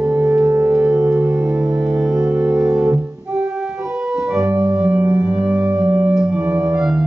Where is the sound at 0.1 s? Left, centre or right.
Centre.